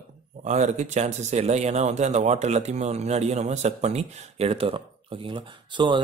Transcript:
ஆகிறதுக்கு சான்சஸே இல்லை. ஏன்னா வந்து அந்த வாட்டர் எல்லாத்தையுமே முன்னாடியே நம்ம சக் பண்ணி எடுத்துறோம். ஓகேங்களா? ஸோ.